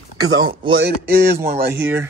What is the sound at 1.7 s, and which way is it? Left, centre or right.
Speech, centre.